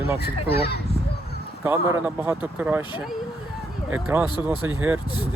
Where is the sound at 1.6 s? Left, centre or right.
Centre.